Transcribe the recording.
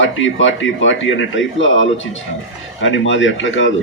Party party party అనే టైప్లో ఆలోచించినారు. కానీ మాది అట్లా కాదు.